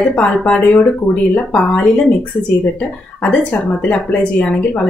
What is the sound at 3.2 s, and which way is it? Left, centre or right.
A woman's voice, left.